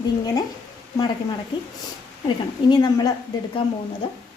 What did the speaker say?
ഇതിങ്ങനെ മടക്കി മടക്കി എടുക്കണം. ഇനി നമ്മൾ ഇതെടുക്കാൻ പോകുന്നത്.